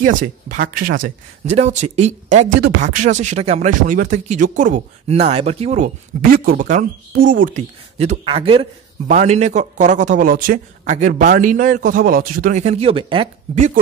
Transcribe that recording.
কি আছে? ভাগশেষ আছে। যেটা হচ্ছে এই এক যেহেতু ভাগশেষ আছে সেটাকে আমরা শনিবার থেকে কি যোগ করব না, এবার কি করব? বিয়োগ করব, কারণ পূর্ববর্তী যেহেতু আগের বার নির্ণয় করার কথা বলা হচ্ছে, আগের বার নির্ণয়ের কথা বলা হচ্ছে, সুতরাং এখানে কি হবে? এক বিয়োগ।